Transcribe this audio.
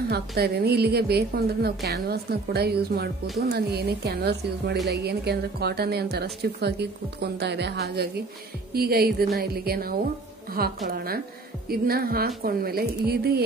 ಹಾಕ್ತಾ ಇದ್ದೀನಿ. ಇಲ್ಲಿಗೆ ಬೇಕು ಅಂದ್ರೆ ನಾವು ಕ್ಯಾನ್ವಾಸ್ನ ಕೂಡ ಯೂಸ್ ಮಾಡ್ಬೋದು. ನಾನು ಏನೇ ಕ್ಯಾನ್ವಾಸ್ ಯೂಸ್ ಮಾಡಿಲ್ಲ, ಏನಕ್ಕೆ ಅಂದರೆ ಕಾಟನ್ನೇ ಒಂಥರ ಸ್ಟಿಫ್ ಆಗಿ ಕೂತ್ಕೊತಾ ಇದೆ. ಹಾಗಾಗಿ ಈಗ ಇದನ್ನ ಇಲ್ಲಿಗೆ ನಾವು ಹಾಕೊಳ್ಳೋಣ. ಇದನ್ನ ಹಾಕೊಂಡ್ಮೇಲೆ ಇದು.